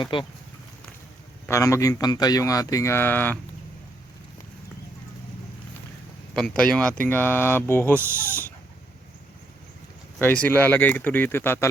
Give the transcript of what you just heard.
To para maging pantay yung ating buhos. Kaya sila lalagay ito dito.